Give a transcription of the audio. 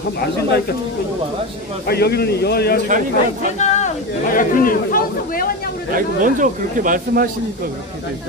하면 안 된다니까. 아, 여기는 여야 자리가 제가 아, 그니 선수 왜 왔냐고 그러잖아. 아이고, 먼저 그렇게 말씀하시니까 그렇게 되죠.